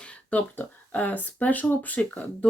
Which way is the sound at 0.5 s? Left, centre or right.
Left.